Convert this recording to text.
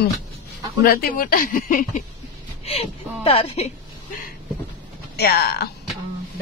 Berarti Bunda tarik. Ya.